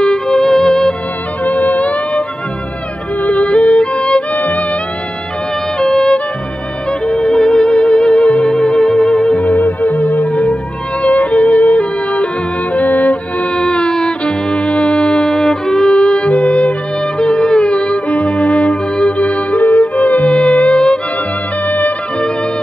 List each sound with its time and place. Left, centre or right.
0.0 s music: centre
1.4 s music: left
5.8 s music: centre
9.4 s music: left
20.3 s music: left
20.7 s music: centre
21.6 s music: left